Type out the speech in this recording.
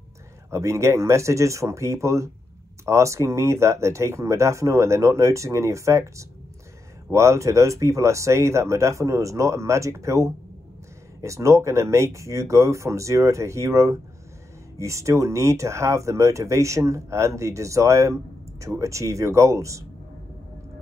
I've been getting messages from people asking me that they're taking modafinil and they're not noticing any effects. Well, to those people I say that modafinil is not a magic pill. It's not going to make you go from zero to hero. You still need to have the motivation and the desire to achieve your goals.